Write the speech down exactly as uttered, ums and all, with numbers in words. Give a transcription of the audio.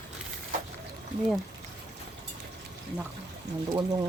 Ano yan? Nako, nandoon yung